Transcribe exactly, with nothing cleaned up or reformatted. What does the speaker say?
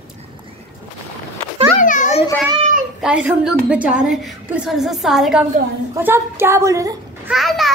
Guys हम लोग बेचारे हैं, पुलिस वाले से सारे काम करवा रहे हैं। अच्छा आप क्या बोल रहे थे?